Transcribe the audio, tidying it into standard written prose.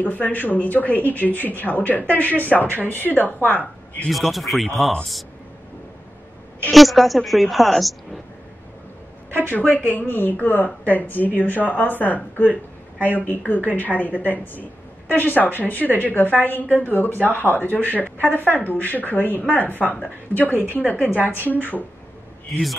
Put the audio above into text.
一个分数，你就可以一直去调整。但是小程序的话， He's got a free pass. He's got a free pass. 它只会给你一个等级，比如说 awesome、good，还有比 good 更差的一个等级。但是小程序的这个发音跟读有个比较好的，就是它的泛读是可以慢放的，你就可以听得更加清楚。 He's